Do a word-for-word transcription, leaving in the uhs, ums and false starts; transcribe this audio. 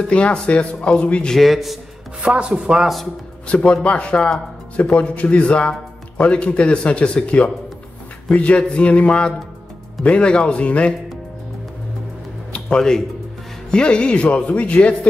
Tem acesso aos widgets fácil, fácil. Você pode baixar, você pode utilizar. Olha que interessante esse aqui, ó. Widgetzinho animado, bem legalzinho, né? Olha aí. E aí, jovens, o widget tem